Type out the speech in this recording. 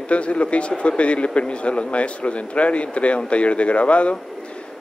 Entonces lo que hice fue pedirle permiso a los maestros de entrar y entré a un taller de grabado.